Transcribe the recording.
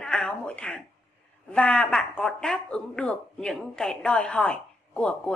Áo mỗi tháng. Và bạn có đáp ứng được những cái đòi hỏi của